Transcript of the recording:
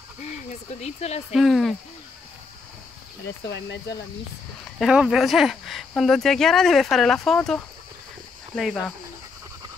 Mi scodinzola sempre. Adesso va in mezzo alla mischia. È ovvio, cioè, quando zia Chiara deve fare la foto, lei va.